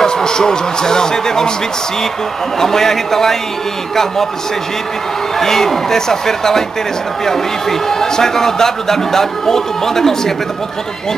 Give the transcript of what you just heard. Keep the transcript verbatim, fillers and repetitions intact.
Próximos shows onde serão? C D volume vinte e cinco, amanhã a gente tá lá em, em Carmópolis, Sergipe, e terça-feira tá lá em Teresina, Piauí, enfim. Só entrar no w w w ponto banda calcinha preta ponto com.